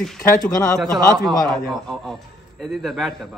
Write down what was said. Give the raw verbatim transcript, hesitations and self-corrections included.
खींचूंगा ना, आपका हाथ भी बाहर आ जाएगा। आओ आओ, इधर बैठ कर।